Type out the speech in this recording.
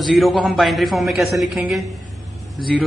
0 को हम binary form में कैसे लिखेंगे? 0।